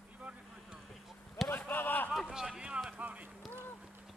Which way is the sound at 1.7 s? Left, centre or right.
Left.